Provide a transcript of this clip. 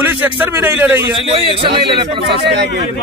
Police action भी नहीं ले रही है, कोई एक्शन नहीं ले रहा प्रशासन।